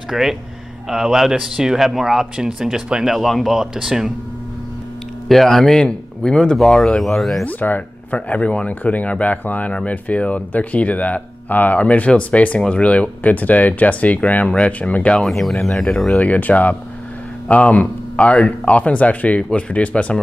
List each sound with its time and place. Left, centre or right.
0.1 s speech: centre
5.3 s speech: centre
7.4 s speech: left
15.2 s speech: centre
16.2 s speech: left